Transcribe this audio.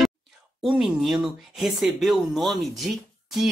O menino recebeu o nome de